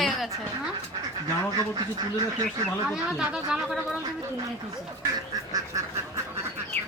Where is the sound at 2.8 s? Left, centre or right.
Centre.